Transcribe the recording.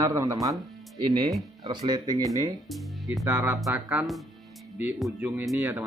Teman-teman, ini resleting ini kita ratakan di ujung ini ya teman.